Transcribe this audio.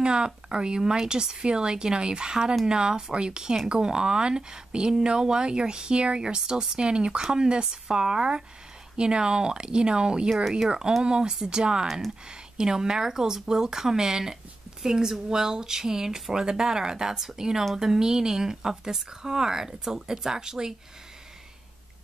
Up, or you might just feel like, you know, you've had enough or you can't go on, but you know what? You're here, you're still standing, you come this far, you know, you're almost done. You know, miracles will come in, things will change for the better. That's, you know, the meaning of this card. It's actually